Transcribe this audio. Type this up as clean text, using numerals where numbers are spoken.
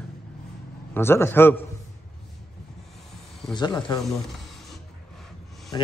Nó rất là thơm. Nó rất là thơm luôn.